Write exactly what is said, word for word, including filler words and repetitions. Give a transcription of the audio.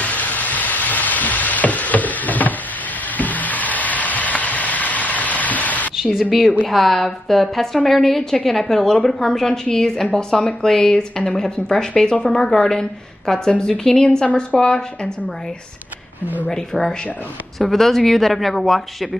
She's a beaut. We have the pesto marinated chicken. I put a little bit of Parmesan cheese and balsamic glaze, and then we have some fresh basil from our garden. Got some zucchini and summer squash and some rice, and we're ready for our show. So for those of you that have never watched it before,